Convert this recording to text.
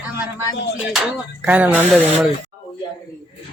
અમારા મામી છે જો. કાંઈ ના, અંદર મળવી.